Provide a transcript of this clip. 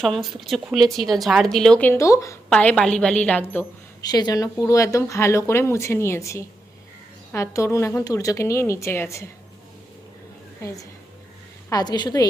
সমস্ত কিছু খুলেছি, তো ঝাড় দিলেও কিন্তু পায়ে বালি বালি লাগতো, সেজন্য পুরো একদম ভালো করে মুছে নিয়েছি। আর তরুণ এখন তুর্যকে নিয়ে নিচে গেছে। এই যে আজকে শুধু।